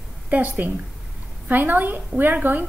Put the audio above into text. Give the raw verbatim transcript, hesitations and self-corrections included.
Testing. Finally, we are going